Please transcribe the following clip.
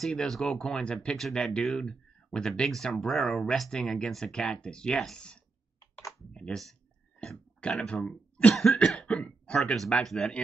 See those gold coins, I pictured that dude with a big sombrero resting against a cactus. Yes. And this kind of harkens back to that.